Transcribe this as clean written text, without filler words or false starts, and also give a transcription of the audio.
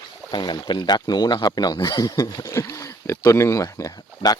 ทางนั้นเป็นดักหนูนะครับพี่น้อง เดี๋ยวตัวหนึงมาเนี่ยดัก